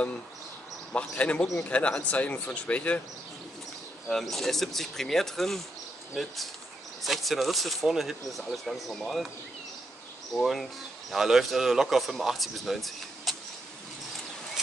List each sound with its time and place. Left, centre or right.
0.9 s speech: centre
4.1 s a man's voice: centre
10.3 s a man's voice: centre